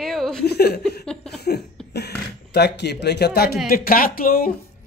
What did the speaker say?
Tá aqui, Plank Attack, né? Decathlon.